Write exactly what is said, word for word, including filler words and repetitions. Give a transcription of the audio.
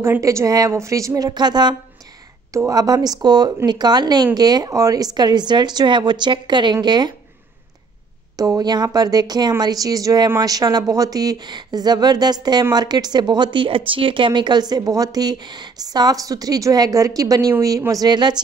घंटे जो है वो फ्रिज में रखा था। तो अब हम इसको निकाल लेंगे और इसका रिज़ल्ट जो है वो चेक करेंगे। तो यहाँ पर देखें हमारी चीज़ जो है माशाल्लाह बहुत ही ज़बरदस्त है, मार्केट से बहुत ही अच्छी है, केमिकल से बहुत ही साफ़ सुथरी जो है घर की बनी हुई मोज़रेला।